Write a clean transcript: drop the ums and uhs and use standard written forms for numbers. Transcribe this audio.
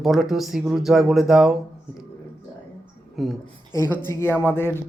বলো একটু শ্রীগুরুর জয় বলে দাও। এই হচ্ছে গিয়ে আমাদের।